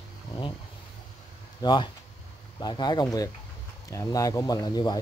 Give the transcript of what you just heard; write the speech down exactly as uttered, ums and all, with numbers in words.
Ừ. Rồi, đại khái công việc ngày hôm nay của mình là như vậy.